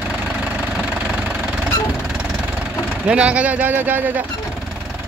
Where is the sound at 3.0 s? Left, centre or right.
Centre.